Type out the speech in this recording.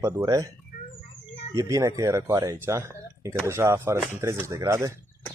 Pădure. E bine că e răcoare aici, fiindcă deja afară sunt 30 de grade.